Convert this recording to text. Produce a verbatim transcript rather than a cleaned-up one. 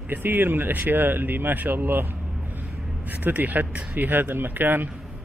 كثير من الأشياء اللي ما شاء الله افتتحت في هذا المكان.